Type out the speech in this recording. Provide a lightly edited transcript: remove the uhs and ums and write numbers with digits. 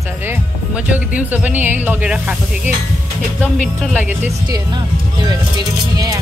अरे। म चाहिँ अघि दिउँसो पनि यहीँ लगेर खाएको थिएँ कि, एकदम मिठो लाग्यो, टेस्टी होइन, त्यही भएर फेरि पनि यहीँ।